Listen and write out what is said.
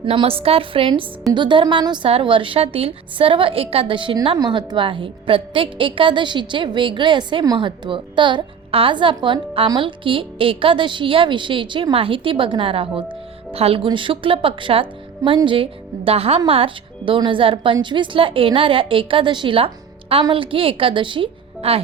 नमस्कार फ्रेंड्स, हिंदू धर्मानुसार वर्षातील सर्व एकादशींना महत्त्व आहे. प्रत्येक एकादशीचे वेगळे असे महत्त्व. तर आज आपण आमलकी एकादशी या विषयीची माहिती बघणार आहोत. फाल्गुन शुक्ल पक्षात म्हणजे 10 मार्च 2025ला येणाऱ्या एकादशीला आमलकी एकादशी आहे.